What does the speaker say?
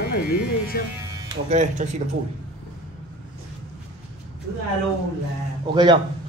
Này đứng xem. Ok, cho xin được phủi. Cứ alo là ok chưa?